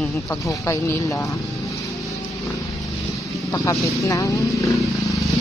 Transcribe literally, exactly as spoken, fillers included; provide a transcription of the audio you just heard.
Paghukay nila, pakabit ng.